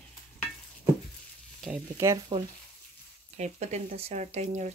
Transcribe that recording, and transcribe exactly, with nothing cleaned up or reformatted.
Okay, be careful. Okay, put in the certain your.